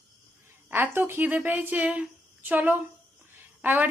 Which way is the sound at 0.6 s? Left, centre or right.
Right.